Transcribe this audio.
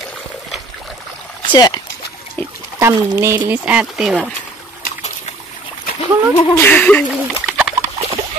Che, thumbnail ni sa ate ba?